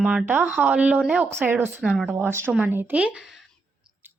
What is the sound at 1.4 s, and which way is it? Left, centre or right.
Speech, right.